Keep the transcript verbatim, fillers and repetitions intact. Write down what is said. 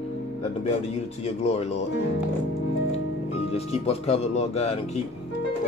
Let them be able to use it to your glory, Lord. And you just keep us covered, Lord God, and keep